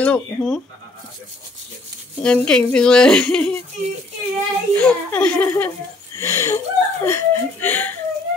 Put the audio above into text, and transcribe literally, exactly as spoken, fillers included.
ลูกหือ เงินเก่งจังเลย